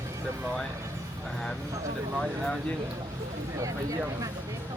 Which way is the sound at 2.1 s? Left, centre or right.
Centre.